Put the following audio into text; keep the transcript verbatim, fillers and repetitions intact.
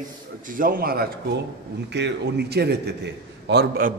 जिजाऊ महाराज को उनके वो नीचे रहते थे और।